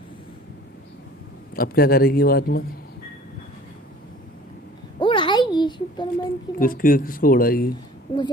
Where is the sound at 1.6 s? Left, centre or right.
Left.